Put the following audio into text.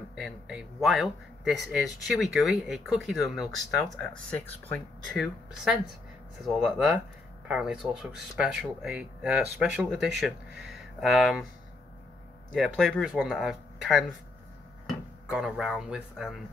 In a while. This is Chewy Gooey, a cookie dough milk stout at 6.2%. Says all that there. Apparently it's also special edition. Yeah, PlayBrew is one that I've kind of gone around with and